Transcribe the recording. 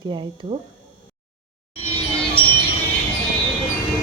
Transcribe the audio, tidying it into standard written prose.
ಆಯಿತು.